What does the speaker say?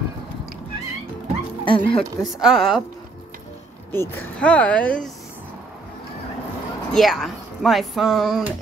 And hook this up because, yeah, my phone